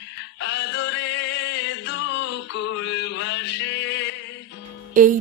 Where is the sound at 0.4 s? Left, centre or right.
Left.